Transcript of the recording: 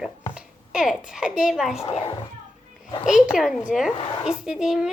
Evet, hadi başlayalım. İlk önce istediğimiz